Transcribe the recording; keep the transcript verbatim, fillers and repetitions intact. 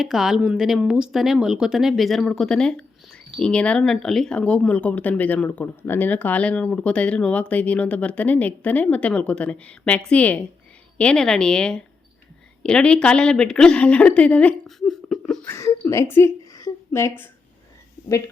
ಕಾಲು ಮುಂದೆನೇ ಮೂಸ್ತಾನೆ, ಮಲ್ಕೋತಾನೆ, ಬೇಜಾರು ಮಾಡ್ಕೋತಾನೆ. ಹಿಂಗೇನಾರು ನನ್ನ ಅಲ್ಲಿ ಹಂಗೆ ಹೋಗಿ ಮಲ್ಕೊಬಿಡ್ತಾನೆ ಬೇಜಾರು ಮಾಡ್ಕೊಂಡು. ನಾನೇನಾರು ಕಾಲೇನಾರು ಮುಟ್ಕೋತಾ ಇದ್ರೆ ನೋವಾಗ್ತಾ ಇದೀನೋ ಅಂತ ಬರ್ತಾನೆ, ನೆಗ್ತಾನೆ, ಮತ್ತೆ ಮಲ್ಕೋತಾನೆ. ಮ್ಯಾಕ್ಸಿ, ಏನೇ ರಾಣಿ, ಎರಡು ಕಾಲೆಲ್ಲ ಬೆಟ್ಗಳಲ್ಲಿ ಅಲ್ಲಾಡ್ತಾ ಇದ್ದಾವೆ. Maxi, Max bed.